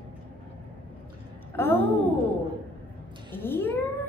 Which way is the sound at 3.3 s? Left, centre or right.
Centre.